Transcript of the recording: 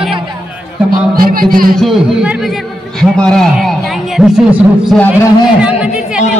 तमाम भक्तजनों से हमारा विशेष रूप से आग्रह है।